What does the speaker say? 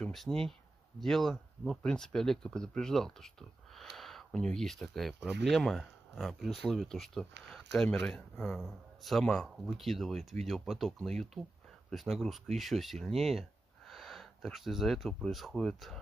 Чем с ней дело? Ну, в принципе, Олег и предупреждал, то, что у нее есть такая проблема. При условии то, что камера сама выкидывает видеопоток на YouTube, то есть нагрузка еще сильнее. Так что из-за этого происходит.